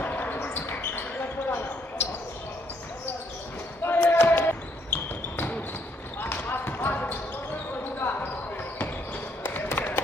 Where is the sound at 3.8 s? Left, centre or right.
Left.